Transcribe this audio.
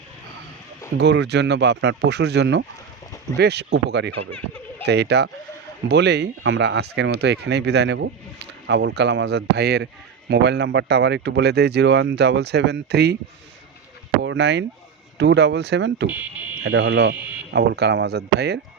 গরুর জন্য বা আপনার পশুর জন্য বেশ উপকারী হবে। তো এটা বলেই আমরা আজকের মতো এখানেই বিদায় নেব। আবুল কালাম আজাদ ভাইয়ের মোবাইল নাম্বারটা আবার একটু বলে দেই, 01773492772। এটা হলো আবুল কালাম আজাদ ভাইয়ের।